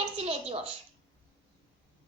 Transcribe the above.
Temsil ediyor.